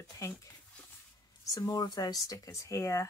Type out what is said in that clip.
Pink. Some more of those stickers here.